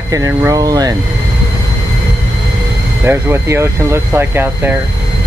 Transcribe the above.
And rolling. There's what the ocean looks like out there.